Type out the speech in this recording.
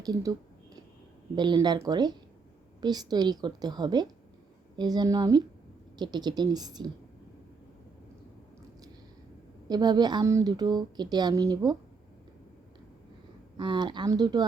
কিন্তু ব্লেন্ডার করে পেস্ট তৈরি করতে হবে, এজন্য আমি কেটে কেটে নিচ্ছি। এভাবে আম দুটো কেটে আমি নেব। আর আম দুটো।